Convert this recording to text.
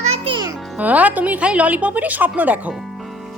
হ্যাঁ, তুমি খালি ললিপপেরই স্বপ্ন দেখো।